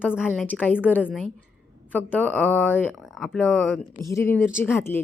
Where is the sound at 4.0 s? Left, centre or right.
Centre.